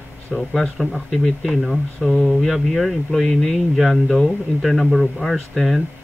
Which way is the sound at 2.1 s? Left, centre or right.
Left.